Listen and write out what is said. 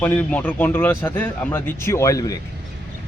কোম্পানির মোটর কন্ট্রোলারের সাথে আমরা দিচ্ছি অয়েল ব্রেক।